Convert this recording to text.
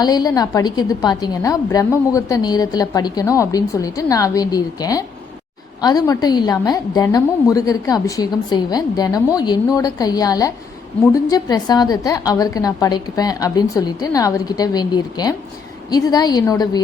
காலையில் நான் படிக்கிறது பார்த்தீங்கன்னா பிரம்ம முகூர்த்த நேரத்தில் படிக்கணும் அப்படின்னு சொல்லிட்டு நான் வேண்டியிருக்கேன். அது மட்டும் இல்லாமல் தினமும் முருகருக்கு அபிஷேகம் செய்வேன். தினமும் என்னோட கையால் முடிஞ்ச பிரசாதத்தை அவருக்கு நான் படைப்பேன் அப்படின்னு சொல்லிட்டு நான் அவர்கிட்ட வேண்டியிருக்கேன். இதுதான் என்னோட வீடு.